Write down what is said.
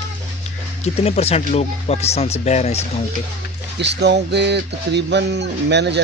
कितने परसेंट लोग पाकिस्तान से बाहर हैं इस गांव के? इस गांव के तकरीबन मैंने।